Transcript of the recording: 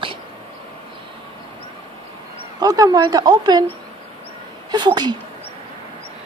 Guck mal, da oben. Herr Vogel.